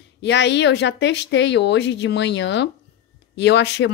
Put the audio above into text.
E aí eu já testei hoje de manhã e eu achei